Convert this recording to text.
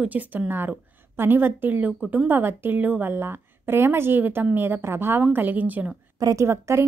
సూచిస్తున్నారు. పని ఒత్తిళ్లు, కుటుంబ ఒత్తిళ్లు వల్ల ప్రేమ జీవితం మీద ప్రభావం కలిగించును. ప్రతి ఒక్కరి.